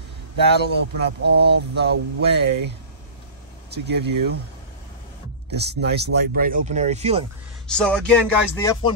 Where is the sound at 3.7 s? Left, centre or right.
Right.